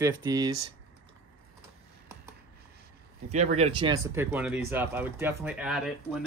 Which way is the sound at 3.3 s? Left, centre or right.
Centre.